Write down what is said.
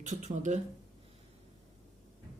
Tutmadı.